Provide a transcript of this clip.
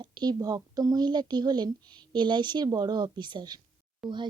এই ভক্ত মহিলাটি হলেন এলআইসির বড় অফিসার।